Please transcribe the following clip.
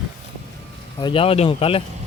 હવે જવા દઉં કાલે.